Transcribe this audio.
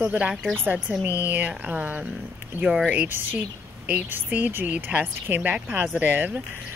So the doctor said to me, your HCG test came back positive.